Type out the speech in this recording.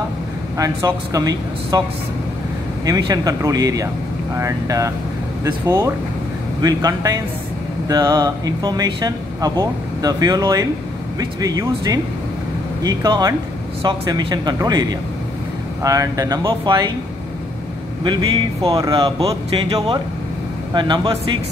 and SOx emission control area. And this 4 will contains the information about the fuel oil which we used in ECA and SOx emission control area. And number 5 will be for berth changeover. And number 6